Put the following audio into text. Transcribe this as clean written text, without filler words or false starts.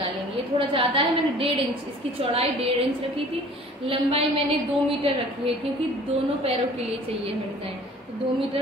लेंगे। ये थोड़ा ज़्यादा है, मैंने 1.5 इंच इसकी चौड़ाई 1.5 इंच रखी थी, लंबाई मैंने 2 मीटर रखी है क्योंकि दोनों पैरों के लिए चाहिए हमें डिज़ाइन, तो 2 मीटर।